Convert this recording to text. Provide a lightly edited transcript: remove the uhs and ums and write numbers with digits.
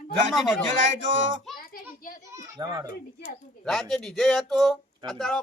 રાતે ડીજે લાવી તો. રાતે ડીજે હતું. અત્યારે.